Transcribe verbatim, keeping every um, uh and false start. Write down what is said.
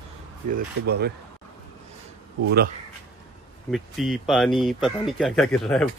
ये देखो बावें पूरा मिट्टी पानी पता नहीं क्या क्या गिर रहा है।